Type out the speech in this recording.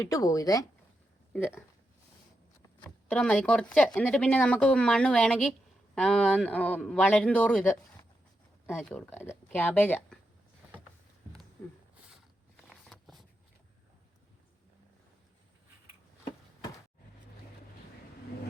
വിട്ടുപോകും. ഇത് ഇത്ര മതി, കുറച്ച്. എന്നിട്ട് പിന്നെ നമുക്ക് മണ്ണ് വേണമെങ്കിൽ വളരും തോറും ഇത് ഇതാക്കി കൊടുക്കാം. ഇത് ക്യാബേജാണ്.